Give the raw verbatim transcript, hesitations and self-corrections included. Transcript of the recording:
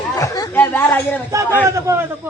ஏ வேற ஐயரை வச்சு. போகாத போகாத போ.